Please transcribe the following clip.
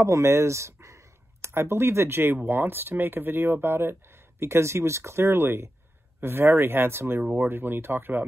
Problem is, I believe that Jay wants to make a video about it because he was clearly very handsomely rewarded when he talked about